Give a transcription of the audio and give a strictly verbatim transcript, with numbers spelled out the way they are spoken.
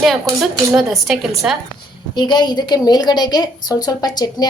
ಹಾಕ್ಕೊಂಡು ತಿನ್ನೋದಷ್ಟೇ ಕೆಲಸ. ಈಗ ಇದಕ್ಕೆ ಮೇಲ್ಗಡೆಗೆ ಸ್ವಲ್ಪ ಸ್ವಲ್ಪ ಚಟ್ನಿ.